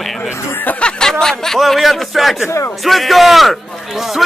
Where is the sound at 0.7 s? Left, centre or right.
Centre.